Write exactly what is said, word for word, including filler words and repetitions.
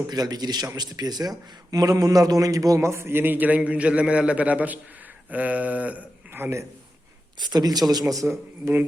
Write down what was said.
Güzel bir giriş yapmıştı piyasaya. Umarım bunlar da onun gibi olmaz. Yeni gelen güncellemelerle beraber e, hani stabil çalışması, bunun.